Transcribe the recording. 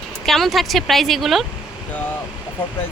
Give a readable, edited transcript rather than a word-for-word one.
কেমন থাকছে প্রাইস এগুলোর? এটা অফার প্রাইস।